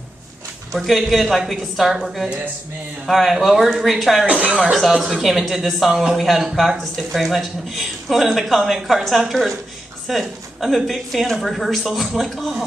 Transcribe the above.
We're good, like we could start, we're good? Yes, ma'am. All right, well, we're trying to redeem ourselves. We came and did this song when we hadn't practiced it very much. One of the comment cards afterwards said, I'm a big fan of rehearsal. I'm like, oh.